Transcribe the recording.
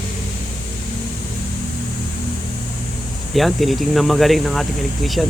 Yan, tinitingnan magaling ng ating electrician.